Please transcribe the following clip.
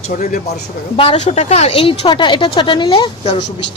ছটা নিলে 1200 টাকা। 1200 টাকা। আর এই ছটা, এটা ছটা নিলে? 1320।